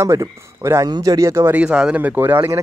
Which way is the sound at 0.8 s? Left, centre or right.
Right.